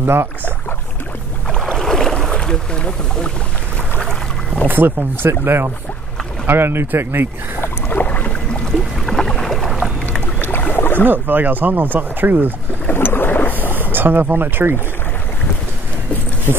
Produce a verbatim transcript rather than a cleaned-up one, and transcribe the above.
Docks. I'll flip them sitting down. I got a new technique. I knew it felt like I was hung on something. The tree was it's hung up on that tree. You